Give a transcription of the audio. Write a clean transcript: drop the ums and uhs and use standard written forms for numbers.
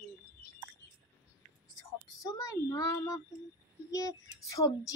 সবসময় মা আমাকে দিয়ে সবজি।